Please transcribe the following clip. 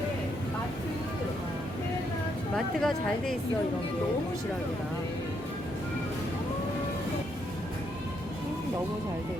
마트, 회나 마트가 잘 돼 있어, 이런 게 도시락이랑. 너무 잘 돼.